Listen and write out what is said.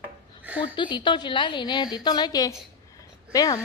Hu twb tiv tauj tsis laib li ne, tiv tauj laib ces peb ho.